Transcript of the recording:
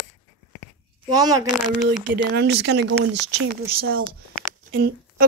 Well, I'm not gonna really get in. I'm just gonna go in this chamber cell. And